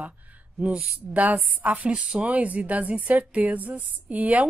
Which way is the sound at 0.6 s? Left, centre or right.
Right.